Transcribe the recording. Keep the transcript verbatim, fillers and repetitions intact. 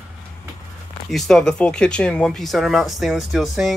You still have the full kitchen, one piece undermount stainless steel sink.